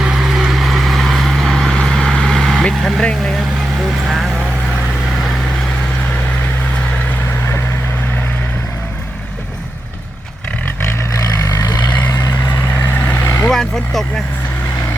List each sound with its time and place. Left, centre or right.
0.0 s vehicle: centre
2.6 s speech: centre
4.1 s vehicle: centre
11.4 s vehicle: left
11.9 s vehicle: left
12.1 s vehicle: left
12.5 s vehicle: left
13.5 s vehicle: centre